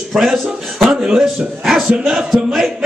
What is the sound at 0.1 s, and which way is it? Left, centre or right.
Speech, centre.